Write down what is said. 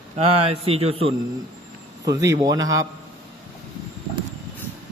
ได้ 4.004 โวลต์นะครับ